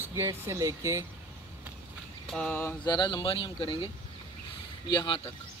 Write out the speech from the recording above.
Gate से लेके ज़्यादा लंबा नहीं हम करेंगे, यहाँ तक।